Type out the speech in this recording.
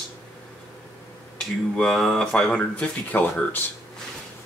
to 550 kilohertz.